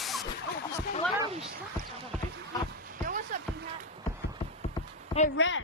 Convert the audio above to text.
Oh, this guy literally slapped. Yo, what's up, King Hat? Hey, Red.